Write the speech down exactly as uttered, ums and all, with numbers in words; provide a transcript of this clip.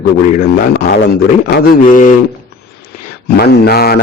இருக்கக்கூடிய இடம்தான் ஆலந்துறை. அதுவே மண்ணான.